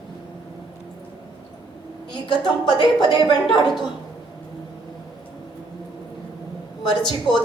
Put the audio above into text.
ఈ గతం పదే పదే వెంటాడుతూ మర్చిపో.